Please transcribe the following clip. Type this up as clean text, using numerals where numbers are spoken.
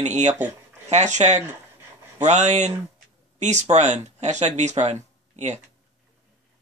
Apple. Hashtag Brian Beast Brian. Hashtag Beast Brian. Yeah.